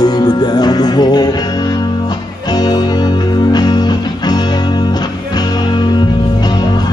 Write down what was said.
Neighbor down the hall.